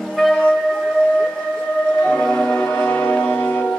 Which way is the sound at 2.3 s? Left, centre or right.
Centre.